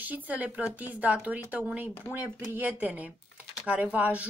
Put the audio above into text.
Să le plătiți datorită unei bune prietene care vă ajută.